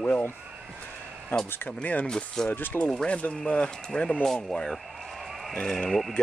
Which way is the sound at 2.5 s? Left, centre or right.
Left.